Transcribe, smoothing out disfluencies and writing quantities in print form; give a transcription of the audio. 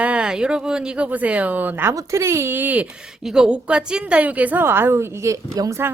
여러분 이거 보세요. 나무 트레이 이거 옷과 찐 다육에서 아유 이게 영상.